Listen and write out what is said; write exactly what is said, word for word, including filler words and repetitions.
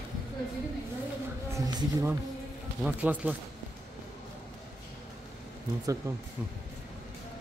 Sige, sige, ma'am. Last, last, last. One second. Hmm.